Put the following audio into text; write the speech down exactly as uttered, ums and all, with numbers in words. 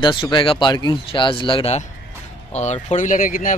दस रुपये का पार्किंग चार्ज लग रहा है। और फोर व्हीलर का कितना है?